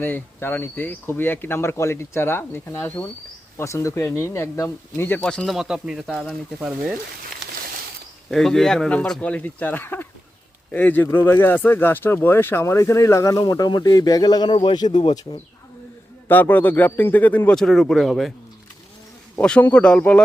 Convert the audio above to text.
চারা নিতে খুবই এক নাম্বার কোয়ালিটির চারা। এখানে আসুন, পছন্দ করে নিন, একদম নিজের পছন্দ মতো আপনি চারা নিতে পারবেন। খুবই এক এই যে এখানে রয়েছে। নাম্বার কোয়ালিটির চারা। এই যে গ্রো ব্যাগে আছে, গাছটার বয়স আমার এখানেই লাগানো, মোটামুটি এই ব্যাগে লাগানোর বয়সে 2 বছর, তারপরে তো গ্রাফটিং থেকে 3 বছরের উপরে হবে। অসংখ্য ডালপালা।